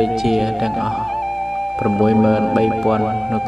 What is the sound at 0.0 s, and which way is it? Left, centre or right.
Speech, centre.